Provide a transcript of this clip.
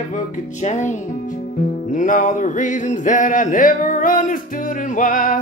Could change, and all the reasons that I never understood and why.